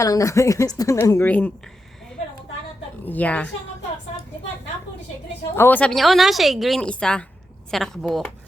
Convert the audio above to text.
Lang na may gusto ng green. Di ba, nangutana tag. Yeah. Siya nga pa, di ba, napo ni siya green siya. Oo, sabi niya, oh, na siya green isa. Isa ra ka buok.